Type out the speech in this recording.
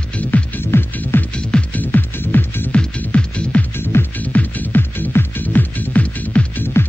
(no speech)